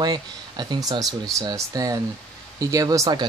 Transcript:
I think that's what he says. Then he gave us like a